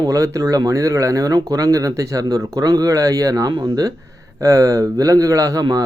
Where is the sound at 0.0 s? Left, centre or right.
Right.